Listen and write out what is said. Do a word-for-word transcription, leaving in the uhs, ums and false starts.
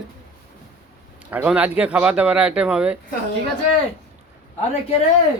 এখন আজকে খাবার দাবার আইটেম হবে। ঠিক আছে। আরে কে রে?